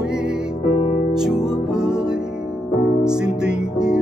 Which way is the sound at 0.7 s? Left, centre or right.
Left.